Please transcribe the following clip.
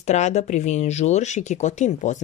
Stradă, privi în jur și chicotind.